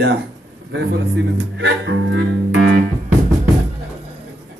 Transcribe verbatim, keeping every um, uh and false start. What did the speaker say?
ואיפה לשים את זה?